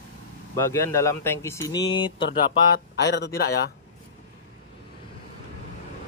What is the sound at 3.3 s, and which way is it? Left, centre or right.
Speech, left.